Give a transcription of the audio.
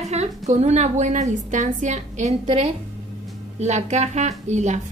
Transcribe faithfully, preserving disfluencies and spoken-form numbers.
Con una buena distancia entre la caja y la